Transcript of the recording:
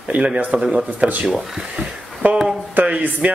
Ile miasto na tym straciło. Po tej zmianie.